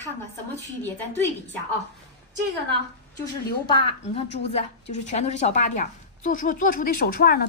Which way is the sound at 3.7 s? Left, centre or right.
Centre.